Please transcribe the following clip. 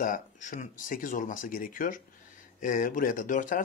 Şunun 8 olması gerekiyor. Buraya da 4'er.